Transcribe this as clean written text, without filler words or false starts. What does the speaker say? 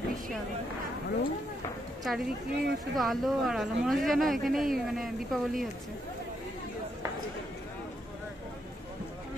বিশাল, চারিদিকে শুধু আলো আর আলো, মনে হচ্ছে যেন এখানেই মানে দীপাবলি হচ্ছে।